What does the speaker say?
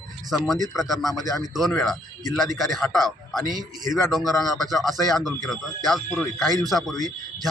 संबंधित प्रकरणामध्ये आम्ही दोन वेळा जिल्हाधिकारी हटाव आणि हिरव्या डोंगररांगा बचाव असंही आंदोलन केलं होतं. त्याचपूर्वी काही दिवसापूर्वी.